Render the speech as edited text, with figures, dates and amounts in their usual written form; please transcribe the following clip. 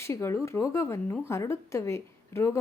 ಪಕ್ಷಿಗಳು ರೋಗವನ್ನು ಹರಡುತ್ತವೆ. ರೋಗ.